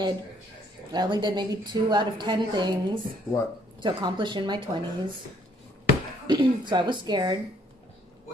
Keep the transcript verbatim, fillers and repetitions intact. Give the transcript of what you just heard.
I only did maybe two out of ten things What? to accomplish in my twenties. So I was scared.